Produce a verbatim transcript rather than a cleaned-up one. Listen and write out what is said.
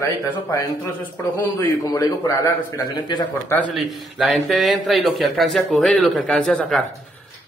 Eso para adentro, eso es profundo y como le digo, por ahí la respiración empieza a cortarse y la gente entra y lo que alcance a coger y lo que alcance a sacar.